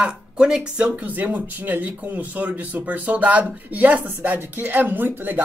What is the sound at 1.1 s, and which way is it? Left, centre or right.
Speech, right.